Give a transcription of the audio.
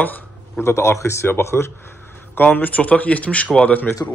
Burada da arxa hissəyə baxır. Qanuni 3 otaq 70 kvadrat metr.